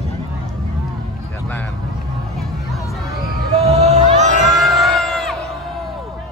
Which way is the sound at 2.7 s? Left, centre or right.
Centre.